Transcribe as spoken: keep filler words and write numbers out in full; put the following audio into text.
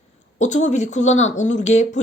Otomobili kullanan Onur G.